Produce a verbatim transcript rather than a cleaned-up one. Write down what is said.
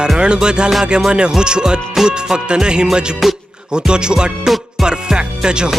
રણ બધા લાગે મને હું છું અદ્ભુત, ફક્ત નહીં મજબૂત, હું તો છું અતૂટ, પરફેક્ટ જ.